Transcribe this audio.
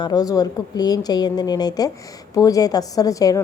ఆ రోజు వరకు క్లీన్ చేయండి. నేనైతే పూజ అయితే అస్సలు చేయను.